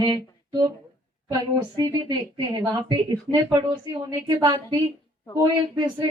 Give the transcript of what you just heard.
हैं तो पड़ोसी भी देखते हैं, वहां पे इतने पड़ोसी होने के बाद भी कोई एक दूसरे।